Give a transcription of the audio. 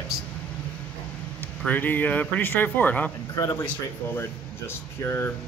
Pretty straightforward, huh? Incredibly straightforward, just pure